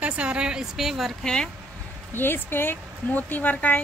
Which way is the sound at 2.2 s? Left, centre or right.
Left.